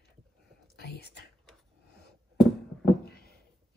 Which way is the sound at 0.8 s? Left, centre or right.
Left.